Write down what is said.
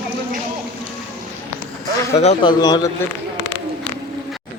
তাকাও তাজমহলের দিক।